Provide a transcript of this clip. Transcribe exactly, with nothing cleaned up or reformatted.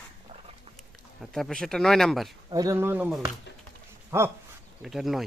আর তারপর সেটা নয় নাম্বার। এটা নয় নম্বর ভাই। হ্যাঁ। এটা নয়।